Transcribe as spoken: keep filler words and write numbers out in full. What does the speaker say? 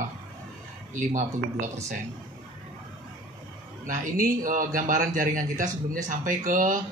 lima puluh dua persen. Nah, ini eh, gambaran jaringan kita sebelumnya sampai ke